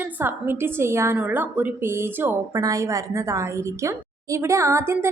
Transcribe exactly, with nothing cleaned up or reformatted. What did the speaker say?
Submit ചെയ്യാനുള്ള ഒരു page ഓപ്പണായി വരുന്നതായിരിക്കും. ഇവിടെ ആദ്യം തന്നെ.